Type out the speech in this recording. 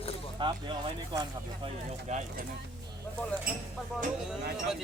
ครับเดี๋ยวเอาไว้นี่ก่อนครับเดี๋ยวค่อยยกย้ายอีกทีนึง มันบ่เลยมันบ่รู้ นายช่าง